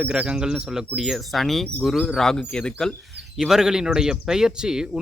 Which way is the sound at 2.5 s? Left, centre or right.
Left.